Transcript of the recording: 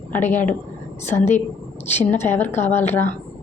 అడిగాడు. సందీప్, చిన్న ఫేవర్ కావాలరా.